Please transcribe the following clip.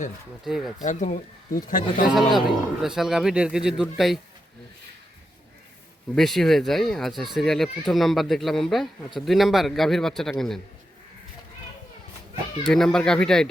ঠিক আছে। একদম দুধ খাইতে। দেশাল গাভী, দেশাল গাভী 1.5 কেজি দুধটাই বেশি হয়ে যায়। আচ্ছা, সিরিয়ালের প্রথম নাম্বার দেখলাম আমরা। আচ্ছা, 2 নাম্বার গাভীর বাচ্চাটাকে নেন। 2 নাম্বার গাভীটা এটা।